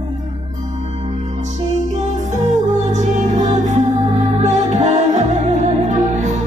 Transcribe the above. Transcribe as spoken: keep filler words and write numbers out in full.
请告诉我今后怎么看？